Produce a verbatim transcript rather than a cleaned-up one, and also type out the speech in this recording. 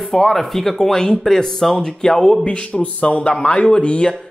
Fora fica com a impressão de que a obstrução da maioria